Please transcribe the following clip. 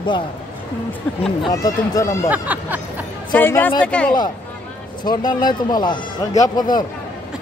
आता तुमचा नंबर. सोडणार नाही तुम्हाला, सोडणार नाही तुम्हाला. घ्या पदर.